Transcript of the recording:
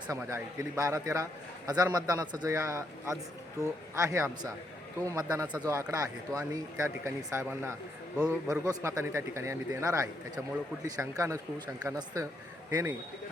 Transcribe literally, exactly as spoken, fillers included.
समाज आहे. गेली बारा तेरा हजार मतदानाचा जो या आज तो आहे आमचा तो मतदानाचा जो आकडा आहे तो आम्ही त्या ठिकाणी साहेबांना भ भरघोस मताने त्या ठिकाणी आम्ही देणार आहे. त्याच्यामुळं कुठली शंका नसू शंका नसतं हे नाही.